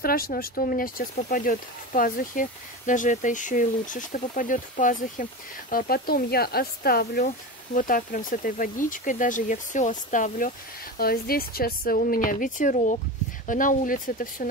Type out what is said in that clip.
Страшного, что у меня сейчас попадет в пазухи. Даже это еще и лучше, что попадет в пазухи. Потом я оставлю вот так прям с этой водичкой. Даже я все оставлю. Здесь сейчас у меня ветерок. На улице это все.